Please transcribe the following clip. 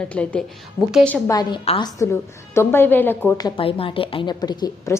ముఖేష్ అంబానీ ఆస్తులు 90,000 కోట్ల పైమాటే అయినప్పటికీ.